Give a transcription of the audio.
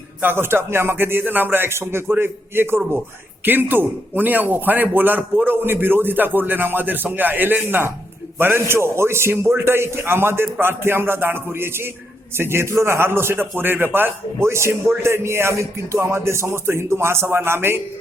কাগজটা আপনি আমাকে দিয়ে দেন, আমরা একসঙ্গে করে ইয়ে করব। কিন্তু উনি ওখানে বলার পরও উনি বিরোধিতা করলেন, আমাদের সঙ্গে এলেন না। বরঞ্চ ওই সিম্বলটাই আমাদের প্রার্থী আমরা দাঁড় করিয়েছি, সে জিতলো না হারলো সেটা পরের ব্যাপার। ওই সিম্বলটাই নিয়ে আমি কিন্তু আমাদের সমস্ত হিন্দু মহাসভা নামে।